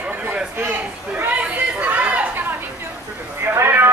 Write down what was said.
See you later.